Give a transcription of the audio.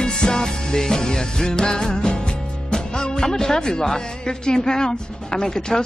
How much have you lost? 15 pounds. I'm in ketosis.